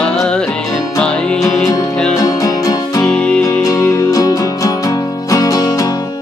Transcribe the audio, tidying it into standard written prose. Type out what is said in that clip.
My mind can feel.